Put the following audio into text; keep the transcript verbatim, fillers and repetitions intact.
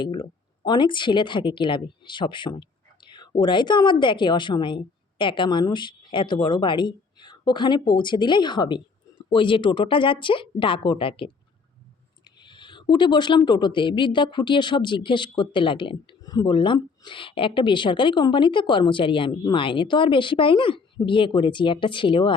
এগুলো। অনেক ছেলে থাকে ক্লাবে সব সময়, ওরাই তো আমার দেখে অসময়ে। একা মানুষ, এত বড় বাড়ি, ওখানে পৌঁছে দিলেই হবে। ওই যে টোটোটা যাচ্ছে, ডাকো ওটাকে। উঠে বসলাম টোটোতে। বৃদ্ধা খুঁটিয়ে সব জিজ্ঞেস করতে লাগলেন। বললাম, একটা বেসরকারি কোম্পানিতে কর্মচারী আমি, মাইনে তো আর বেশি পাই না, বিয়ে করেছি, একটা ছেলেও।